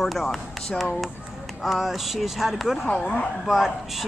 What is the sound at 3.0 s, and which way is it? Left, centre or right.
Speech, left.